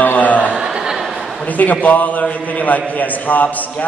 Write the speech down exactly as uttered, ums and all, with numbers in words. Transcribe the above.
Uh, when you think of baller, you're thinking like he has hops. Yeah.